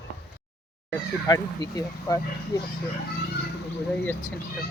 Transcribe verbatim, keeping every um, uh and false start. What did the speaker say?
যাচ্ছি বাড়ির দিকে, আর কি আছে বোঝাই যাচ্ছে না।